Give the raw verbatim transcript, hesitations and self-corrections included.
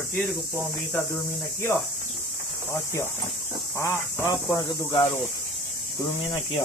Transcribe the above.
Que o pombinho tá dormindo aqui, ó. Ó aqui, ó. Ó, ó a pança do garoto. Dormindo aqui, ó.